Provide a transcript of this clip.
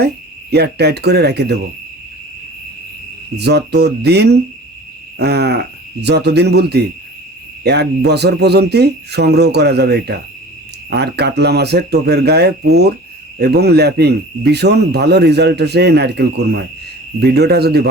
Air tight করে রেখে দেবো। যতদিন বলতি 1 বছর পর্যন্ত সংগ্রহ করা যাবে এটা। আর কাতলা মাছের টোপের গায়ে পুর এবং ল্যাপিং ভীষণ ভালো রেজাল্ট আসে এই নারকেল কুরমায়। ভিডিওটা যদি